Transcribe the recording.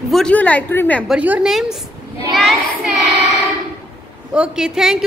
Would you like to remember your names? Yes, ma'am. Okay, thank you.